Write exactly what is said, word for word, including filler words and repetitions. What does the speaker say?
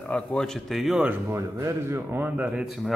Ako hoćete još bolju verziju, onda recimo ja.